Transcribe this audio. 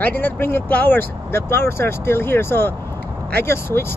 I did not bring him flowers. The flowers are still here, so I just switched.